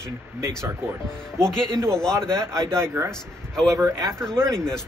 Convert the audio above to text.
Makes our chord. We'll get into a lot of that, I digress. However, after learning this,